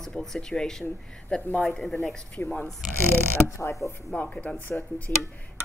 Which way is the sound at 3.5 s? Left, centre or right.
Left.